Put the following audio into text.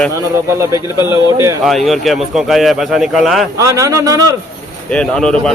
400 రూపాయలు బెగిలిపల్లి ఒకటి. ఇంకొకే ముస్కోకాయ బసా నికాలా. 400 400. ఏ 400 రూపాయలు.